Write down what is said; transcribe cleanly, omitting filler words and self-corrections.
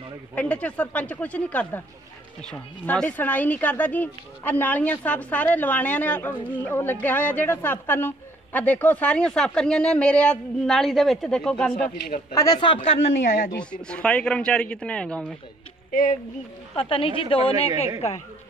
ਪਿੰਡ 'ਚ ਸਰਪੰਚ ਕੁਝ ਨਹੀਂ ਕਰਦਾ। ਸਾਡੀ ਸੁਣਾਈ ਨਹੀਂ ਕਰਦਾ ਜੀ। ਆ ਨਾਲੀਆਂ ਸਾਫ ਸਾਰੇ ਲਵਾਣਿਆਂ ਨੇ ਉਹ ਲੱਗਿਆ ਹੋਇਆ ਜਿਹੜਾ ਸਾਫ਼ ਕਰਨ ਨੂੰ। ਆ ਦੇਖੋ, ਸਾਰੀਆਂ ਸਾਫ਼ ਕਰੀਆਂ ਨੇ। ਮੇਰੇ ਆਹ ਨਾਲੀ ਦੇ ਵਿੱਚ ਦੇਖੋ ਗੰਦ, ਕਦੇ ਸਾਫ਼ ਕਰਨ ਨਹੀਂ ਆਇਆ ਜੀ। सफाई कर्मचारी कितने हैं गांव में? ਇਹ ਪਤਾ ਨਹੀਂ ਜੀ, ਦੋ ਨੇ ਕਿ ਇੱਕ ਹੈ।